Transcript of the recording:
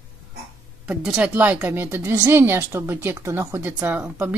Поддержать лайками это движение, чтобы те, кто находится поближе,